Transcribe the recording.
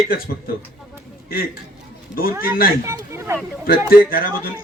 एकच फक्त, एक, दोन, तीन नाही, प्रत्येक घरामधून.